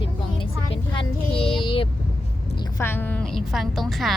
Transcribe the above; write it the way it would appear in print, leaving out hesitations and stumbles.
หม่องนี้สิเป็นพันทิพย์ อีกฝั่งตรงข้าม